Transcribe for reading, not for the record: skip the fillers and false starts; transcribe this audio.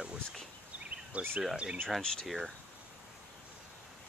That was entrenched here.